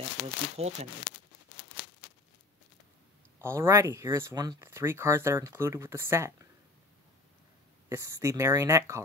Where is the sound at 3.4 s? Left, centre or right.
Centre.